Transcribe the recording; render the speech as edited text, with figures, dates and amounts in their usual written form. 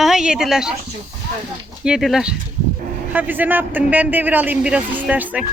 Aha yediler. Yediler. Hafize ne yaptın? Ben devir alayım biraz istersen.